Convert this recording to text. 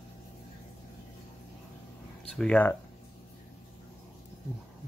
So we got